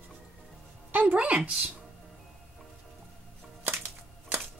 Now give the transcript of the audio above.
And Branch.